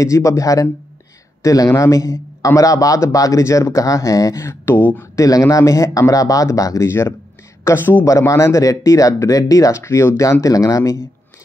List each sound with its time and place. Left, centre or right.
0.0 s a man's voice: left
5.1 s a man's voice: left
6.9 s speech: left
8.0 s speech: left